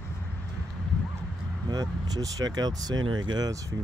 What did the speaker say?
But just check out the scenery, guys, if you